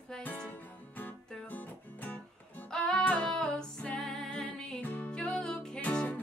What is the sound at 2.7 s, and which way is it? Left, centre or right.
Music, centre.